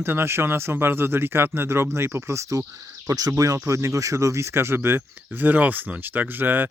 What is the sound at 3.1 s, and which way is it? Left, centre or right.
A man's voice, right.